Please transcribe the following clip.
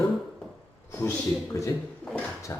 90, 그지? 네. 자,